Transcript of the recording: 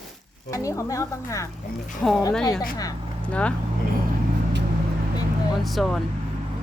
อันนี้ของแม่อ้อต่างหาก หอมนะเนี่ย ต่างหาก เนาะ เป็นเลย ออนซอน